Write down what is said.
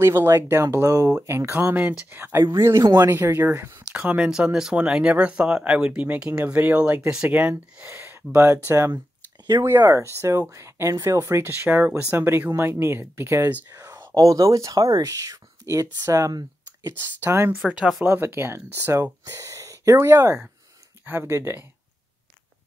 Leave a like down below and comment. I really want to hear your comments on this one. I never thought I would be making a video like this again, but here we are. And feel free to share it with somebody who might need it, because although it's harsh, it's time for tough love again. So here we are. Have a good day.